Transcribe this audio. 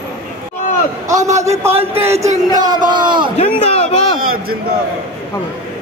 आम आदमी पार्टी जिंदाबाद जिंदाबाद जिंदाबाद।